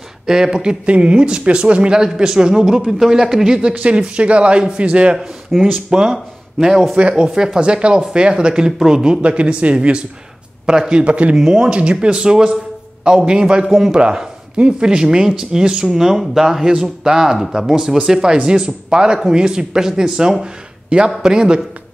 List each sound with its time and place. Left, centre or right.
0.3 s speech: centre
3.7 s speech: right
5.5 s speech: centre
5.9 s speech: centre
11.3 s speech: centre
11.7 s speech: right
13.7 s speech: centre
14.6 s speech: right
16.7 s speech: centre